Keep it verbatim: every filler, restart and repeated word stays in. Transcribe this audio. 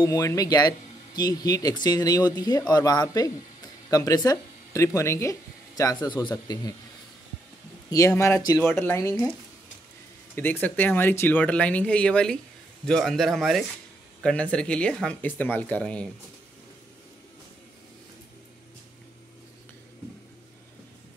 Moment में gas की heat exchange नहीं होती है और वहाँ पे कंप्रेसर ट्रिप होने के चांसेस हो सकते हैं। ये हमारा chill water lining है, ये देख सकते हैं हमारी chill water lining है ये वाली, जो अंदर हमारे कंडेंसर के लिए हम इस्तेमाल कर रहे हैं।